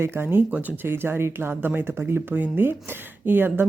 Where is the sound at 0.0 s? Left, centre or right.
Right.